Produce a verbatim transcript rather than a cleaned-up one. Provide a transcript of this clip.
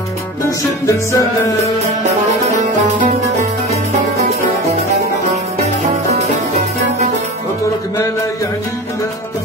وشد لسانك. اترك ما لا يعنينا.